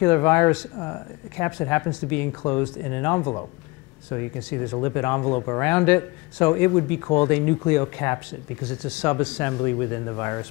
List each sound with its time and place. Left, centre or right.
0.0 s a man's voice: left
3.2 s a man's voice: left
5.7 s a man's voice: centre